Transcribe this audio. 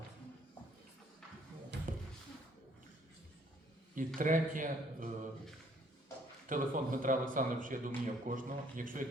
І третє, телефон Дмитра Олександровича, я думаю, є в кожного. Якщо